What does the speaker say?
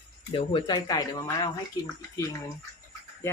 เดี๋ยวหัวใจไก่เดี๋ยวมาม่าเอาให้กินอีกทีนึง